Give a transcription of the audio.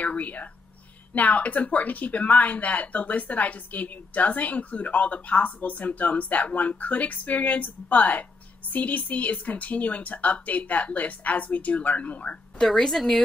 Diarrhea. Now, it's important to keep in mind that the list that I just gave you doesn't include all the possible symptoms that one could experience, but CDC is continuing to update that list as we do learn more. The recent news.